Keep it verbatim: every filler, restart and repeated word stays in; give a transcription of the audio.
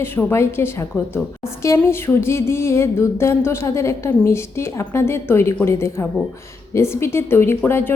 সবাইকে স্বাগত। আজকে আমি সুজি দিয়ে দুর্দান্ত স্বাদের একটা মিষ্টি আপনাদের তৈরি করে দেখাবো। রেসিপিটি তৈরি করার জন্য।